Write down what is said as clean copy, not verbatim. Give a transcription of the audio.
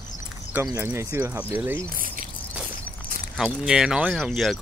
Công nhận ngày xưa học địa lý không nghe nói không giờ.